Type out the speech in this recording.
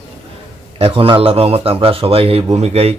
এখন আল্লাহর রহমত আমরা সবাই এই ভূমিকায়।